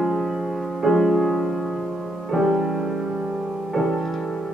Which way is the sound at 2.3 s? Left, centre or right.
Centre.